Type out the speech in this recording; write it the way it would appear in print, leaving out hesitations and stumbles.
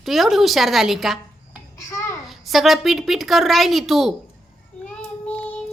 तू एवढी हुशार झाली का? सगळं पीठ पीठ करू राहिली तू.